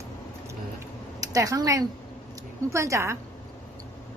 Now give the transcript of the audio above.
แต่ข้างใน เพื่อนๆจ๋า